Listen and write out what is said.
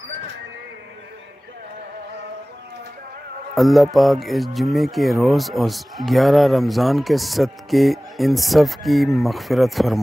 अल्लाह पाक इस जुम्मे के रोज़ और 11 रमज़ान के सदक़े इन सब की मग़फ़िरत फरमा।